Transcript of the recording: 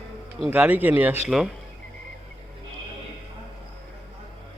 গাড়ি কে নিয়ে আসলো?